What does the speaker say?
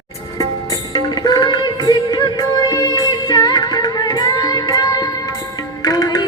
कोई सिख, कोई जाट, मराठा, कोई.